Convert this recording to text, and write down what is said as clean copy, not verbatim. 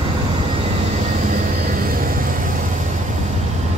(no speech)